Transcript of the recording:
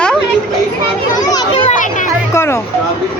করো।